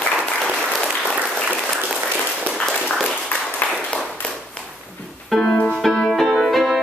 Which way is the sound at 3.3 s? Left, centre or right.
Left.